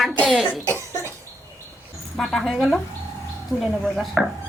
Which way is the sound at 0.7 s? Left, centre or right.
Right.